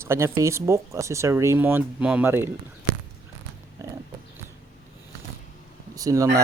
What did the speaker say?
Sa kanya Facebook, si Sir Raymond Mamaril. Ayan po. Isin lang.